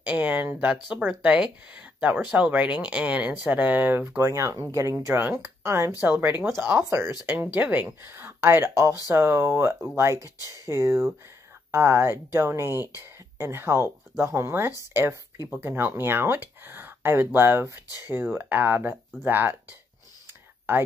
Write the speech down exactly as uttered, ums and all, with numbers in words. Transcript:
And that's the birthday that we're celebrating. And instead of going out and getting drunk, I'm celebrating with authors and giving. I'd also like to uh, donate and help the homeless if people can help me out. I would love to add that. I